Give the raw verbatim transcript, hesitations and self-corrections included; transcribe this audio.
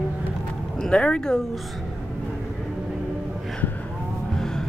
And there he goes.